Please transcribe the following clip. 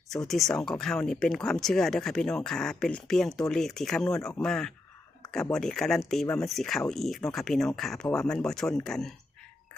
สูตรที่สองของเฮานี่เป็นความเชื่อเด้อค่ะพี่น้องค่ะเป็นเพียงตัวเลขที่คำนวณออกมา ก็บ่ได้การันตีว่ามันสิเข้าอีกเนาะค่ะพี่น้องค่ะเพราะว่ามันบ่ชนกัน